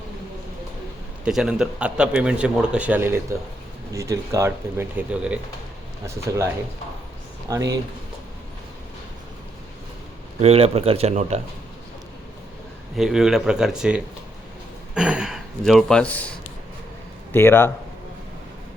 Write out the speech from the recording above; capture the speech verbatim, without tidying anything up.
त्याच्यानंतर आत्ता पेमेंटचे मोड कसे आलेले आहेत, digital card payment हे ते वगैरे असं सगळं आहे. आणि वेगवेगळ्या प्रकारच्या नोटा, हे वेगवेगळ्या प्रकारचे जवळपास तेरा.